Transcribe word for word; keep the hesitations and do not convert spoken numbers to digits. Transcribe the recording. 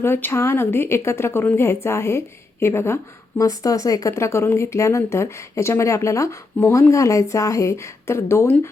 सगळं छान अगदी एकत्र करून घ्यायचं आहे. हे बघा, मस्त असं एकत्र करून घेतल्यानंतर याच्यामध्ये आपल्याला मोहन घालायचं आहे. तर दोन.